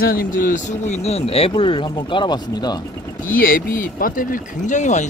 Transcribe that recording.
기사님들 쓰고 있는 앱을 한번 깔아봤습니다. 이 앱이 배터리를 굉장히 많이